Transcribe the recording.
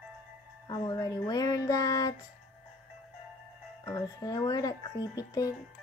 I'm already wearing that. Oh, should I wear that creepy thing?